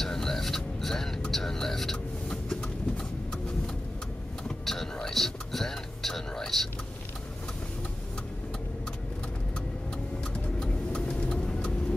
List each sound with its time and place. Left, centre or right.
0.0 s a sound: centre
4.5 s vehicle: centre
5.1 s whispering: centre
10.3 s vehicle: centre